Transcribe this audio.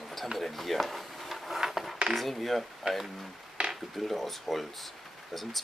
Was haben wir denn hier? Hier sehen wir ein Gebilde aus Holz. Da sind